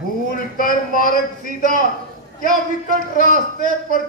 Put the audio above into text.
भूल कर मार्ग सीधा, क्या विकट रास्ते पर।